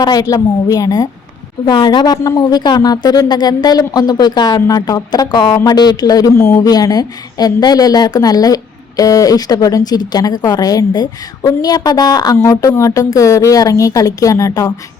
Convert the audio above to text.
ആയിട്ടുള്ള മൂവിയാണ്. വാഴ പറഞ്ഞ മൂവി കാണാത്തവരുണ്ടെങ്കിൽ എന്തായാലും ഒന്ന് പോയി കാണണം കേട്ടോ. അത്ര കോമഡി ആയിട്ടുള്ള ഒരു മൂവിയാണ്. എന്തായാലും എല്ലാവർക്കും നല്ല ഇഷ്ടപ്പെടും. ചിരിക്കാനൊക്കെ കുറേ ഉണ്ട്. ഉണ്ണി അപ്പം അതാ അങ്ങോട്ടും ഇങ്ങോട്ടും കയറി ഇറങ്ങി കളിക്കുകയാണ് കേട്ടോ.